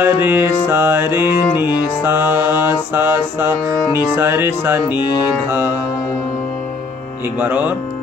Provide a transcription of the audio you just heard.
रे सा रे नी सा सा सा नी सा रे सा नी धा। एक बार और।